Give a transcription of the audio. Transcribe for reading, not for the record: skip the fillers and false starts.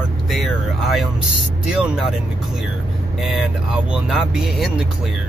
There. I am still not in the clear, and I will not be in the clear.